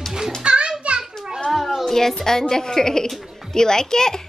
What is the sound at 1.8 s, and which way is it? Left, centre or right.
A woman's voice, centre.